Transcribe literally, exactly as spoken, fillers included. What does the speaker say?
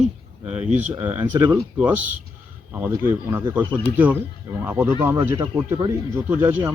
Is answerable to us. আমাদেরকে ওনাকে কৈফত দিতে হবে এবং আপাতত আমরা যেটা করতে পারি, যত যা যে।